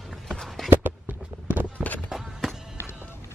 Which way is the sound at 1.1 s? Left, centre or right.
Right.